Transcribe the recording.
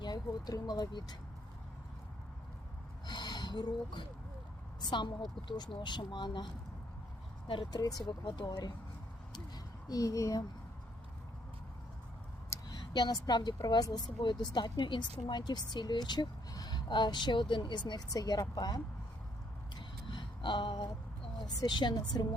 Я його отримала від рук самого потужного шамана на ретриті в Еквадорі. І я насправді привезла з собою достатньо інструментів зцілюючих. Ще один із них — це є рапе. Священна церемонія.